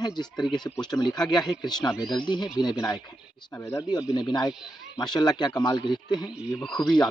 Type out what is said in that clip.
जिस तरीके से पोस्टर में लिखा गया है, कृष्णा बेदर्दी हैं, विनय विनायक हैं। कृष्णा बेदर्दी और विनय विनायक माशाअल्लाह क्या कमाल के लिखते हैं, ये बखूबी आप।